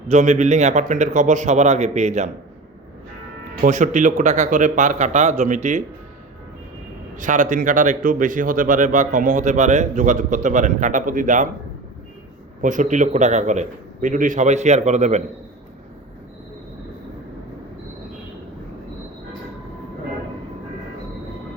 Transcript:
জমি, বিল্ডিং, অ্যাপার্টমেন্টের খবর সবার আগে পেয়ে যান। 65 লক্ষ টাকা করে পার কাটা জমিটি 3.5 কাটার একটু বেশি হতে পারে বা কমও হতে পারে, যোগাযোগ করতে পারেন। কাটা প্রতি দাম 65 লক্ষ টাকা করে। ভিডিওটি সবাই শেয়ার করে দেবেন।